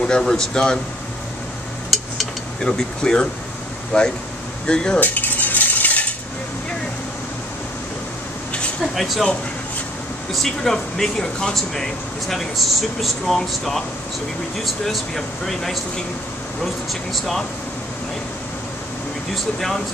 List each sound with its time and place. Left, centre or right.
0.0 s speech: centre
2.6 s speech: centre
4.6 s speech: centre
5.0 s cutlery: left
8.9 s speech: centre
10.3 s speech: centre
17.1 s speech: centre
19.3 s speech: centre